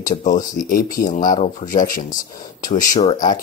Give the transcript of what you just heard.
To both the AP and lateral projections to assure accurate.